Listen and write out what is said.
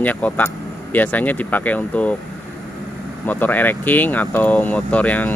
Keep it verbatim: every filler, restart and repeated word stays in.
Kotak, biasanya dipakai untuk motor R X King atau motor yang